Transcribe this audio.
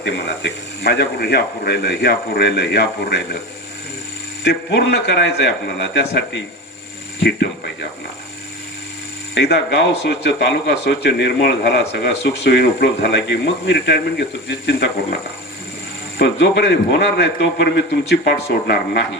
ते मनात एक, माझ्याकडून हे अपूर्ण राहिलं, हे अपूर्ण राहिलं, हे अपूर्ण राहिलं, ते पूर्ण करायचं आहे आपल्याला. त्यासाठी ही टर्म पाहिजे आपणाला. एकदा गाव स्वच्छ, तालुका स्वच्छ, निर्मळ झाला, सगळा सुखसोयी उपलब्ध झाला की मग मी रिटायरमेंट घेतो, तिची चिंता करू नका. पण जोपर्यंत होणार नाही तोपर्यंत मी तुमची पाठ सोडणार नाही.